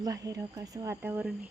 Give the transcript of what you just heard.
बाहेर कसं वातावरण आहे.